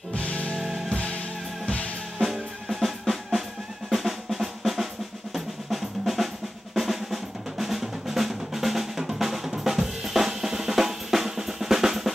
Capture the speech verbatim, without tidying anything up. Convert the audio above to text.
(no speech)